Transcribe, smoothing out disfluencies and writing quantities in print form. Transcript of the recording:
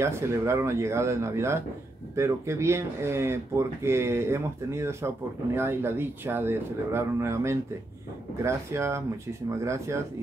Ya celebraron la llegada de Navidad, pero qué bien, porque hemos tenido esa oportunidad y la dicha de celebrarlo nuevamente. Gracias, muchísimas gracias.